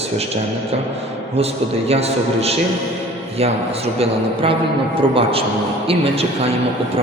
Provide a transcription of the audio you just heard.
Священника: Господи, я согрішив, я зробила неправильно, пробач мені. І ми чекаємо.